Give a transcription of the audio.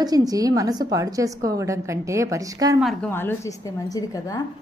ఆలోచించి మనసు పాడు చేసుకోవడం కంటే పరిష్కార మార్గం ఆలోచిస్తే మంచిది కదా.